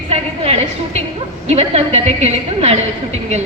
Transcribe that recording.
ಆಗಿದ್ದು ನಾಳೆ ಶೂಟಿಂಗು. ಇವತ್ತು ನಾನು ಕತೆ ಕೇಳಿದ್ದು, ನಾಳೆ ಶೂಟಿಂಗ್.